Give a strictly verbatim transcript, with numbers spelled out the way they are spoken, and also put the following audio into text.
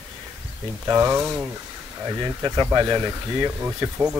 Então, a gente está trabalhando aqui, esse fogo.